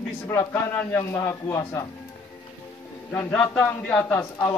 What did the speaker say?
Di sebelah kanan Yang Maha Kuasa dan datang di atas awan.